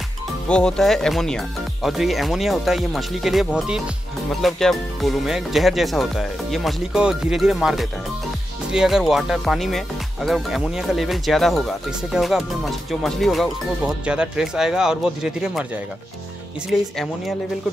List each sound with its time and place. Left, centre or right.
0.5 s speech: centre
16.7 s speech: centre